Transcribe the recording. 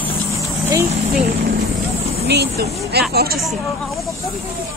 Enfim. Minto, é forte sim.